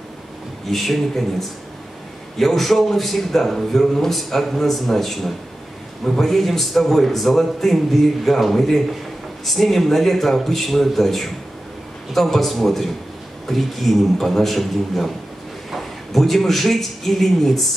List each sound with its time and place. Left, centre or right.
0.7 s a man's voice: centre
2.3 s a man's voice: centre